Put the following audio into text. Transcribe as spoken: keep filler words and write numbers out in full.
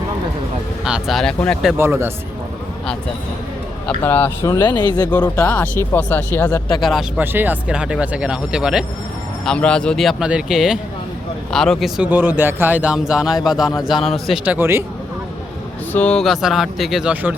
আচ্ছা, আর এখন একটা বলদ আছে। আচ্ছা আচ্ছা, আপনারা শুনলেন এই যে গরুটা আশি পঁচাশি হাজার টাকার আশপাশে আজকের হাটে বেচা কেনা হতে পারে। আমরা যদি আপনাদেরকে আরও কিছু গরু দেখাই, দাম জানাই বা জানানোর চেষ্টা করি। চৌগাছার হাট থেকে যশোর।